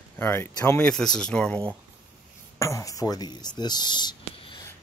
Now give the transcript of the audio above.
Alright, tell me if this is normal for these. This